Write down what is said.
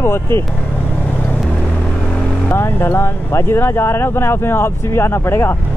बहुत थी। ढलान ढलान भाई, जितना जा रहे हैं ना उतना आपसे भी आना पड़ेगा।